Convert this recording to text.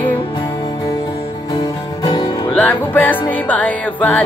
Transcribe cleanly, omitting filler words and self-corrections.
Well, life will pass me by if I